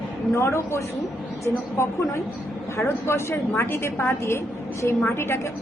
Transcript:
নরপশু যেন কখনোই ভারতবর্ষের মাটিতে পা দিয়ে সেই মাটিটাকে